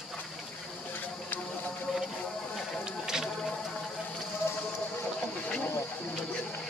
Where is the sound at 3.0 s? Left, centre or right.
Centre.